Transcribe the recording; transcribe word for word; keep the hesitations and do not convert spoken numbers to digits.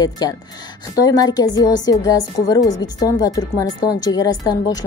Aytgan. Xitoy Markaziy Osiyo gaz quvuri O'zbekiston va Turkmaniston chegarasidan boshlanadi.